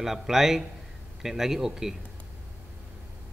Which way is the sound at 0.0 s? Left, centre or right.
Centre.